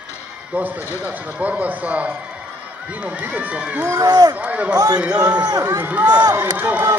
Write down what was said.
Dosta izjednačena borba sa Dinom Didecom iz Zagreba, koji je evo slabiji rezultat, ali je to vrlo